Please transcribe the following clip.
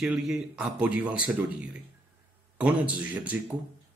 Ji a podíval se do díry. Konec žebřiku.